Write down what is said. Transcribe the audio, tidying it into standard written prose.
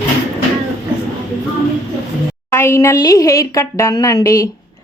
Finally hair cut done అండి.